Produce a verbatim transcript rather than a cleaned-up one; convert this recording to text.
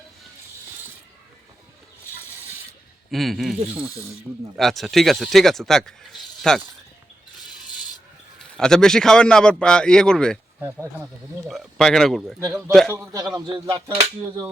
হুম হুম দুধের সমস্যা নেই, দুধ না। আচ্ছা ঠিক আছে, ঠিক আছে, থাক থাক। আচ্ছা বেশি খাবেন না, আবার পা- ইয়ে করবে, হ্যাঁ, পায়খানা করবে, নিয়ে যাও। পায়খানা করবে। দেখালাম, দর্শক দেখালাম যে লাখ টাকা কি হয়েছে।